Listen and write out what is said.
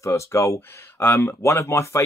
First goal. One of my favourite.